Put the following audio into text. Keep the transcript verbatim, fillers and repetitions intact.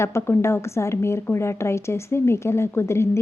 తప్పకుండా ఒకసారి మీరు కూడా ట్రై చేసి మీకు ఎలా కుదిరింది.